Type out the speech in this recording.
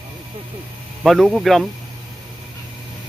বা নৌকো গ্রাম।